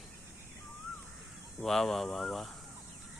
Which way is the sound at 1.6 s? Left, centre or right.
Centre.